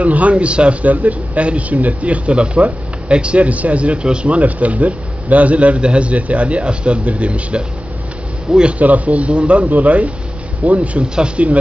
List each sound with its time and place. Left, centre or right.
0.0 s a man's voice: right
4.4 s a man's voice: right
8.7 s a man's voice: right